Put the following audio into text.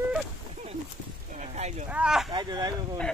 କାଇଦो।